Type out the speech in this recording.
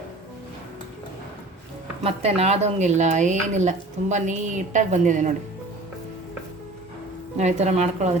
ಮತ್ತೆ ನಾದೋಂಗಿಲ್ಲ, ಏನಿಲ್ಲ, ತುಂಬ ನೀಟಾಗಿ ಬಂದಿದೆ ನೋಡಿ. ನಾವು ಈ ಥರ ಮಾಡ್ಕೊಳ್ಳೋದ್ರಿಂದ.